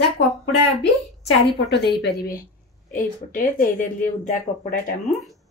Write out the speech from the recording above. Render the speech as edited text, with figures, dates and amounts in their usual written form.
କପଡ଼ା ବି ଚାରିପଟ ଦେଇପାରିବେ। ଏଇପଟେ ଦେଇଦେଲି ଉଦା କପଡ଼ାଟା ମୁଁ।